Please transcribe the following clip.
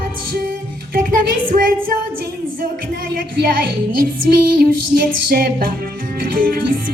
Patrzy tak na Wisłę co dzień z okna jak ja i nic mi już nie trzeba. Gdy Wisła